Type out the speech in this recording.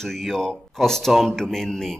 to your custom domain name.